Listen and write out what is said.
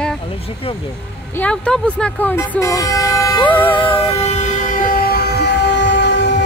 Ale już nie trąbię. I autobus na końcu. Uuu!